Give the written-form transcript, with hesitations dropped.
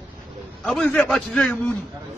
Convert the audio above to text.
Abin zai ɓaci, zai yi muni.